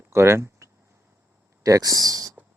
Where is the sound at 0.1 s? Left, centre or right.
Right.